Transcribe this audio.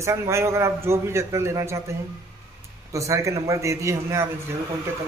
किसान भाई अगर आप जो भी ट्रैक्टर लेना चाहते हैं तो सर के नंबर दे दिए हमने, आप जरूर कॉन्टेक्ट।